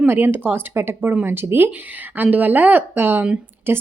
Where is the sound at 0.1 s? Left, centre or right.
Right.